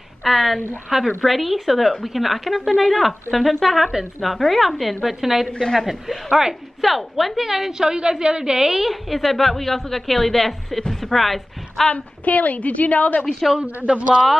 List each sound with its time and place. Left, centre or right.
0.2 s a woman's voice: centre
11.9 s a woman's voice: left
13.6 s a man's voice: right
13.8 s a man's voice: right